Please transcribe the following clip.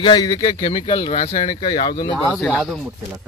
ಈಗ ಇದಕ್ಕೆ ಕೆಮಿಕಲ್ ರಾಸಾಯನಿಕ ಯಾವುದನ್ನು ಯಾವುದು ಮುಟ್ಸಿಲ್ಲ.